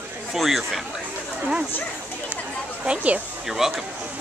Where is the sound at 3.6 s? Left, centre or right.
Centre.